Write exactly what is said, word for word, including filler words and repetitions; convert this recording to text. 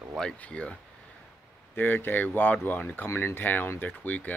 The lights here. There's a rod run coming in town this weekend.